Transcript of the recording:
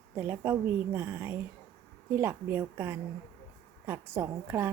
เสร็จแล้วก็วีหงาย ที่หลักเดียวกัน ถัก2 ครั้ง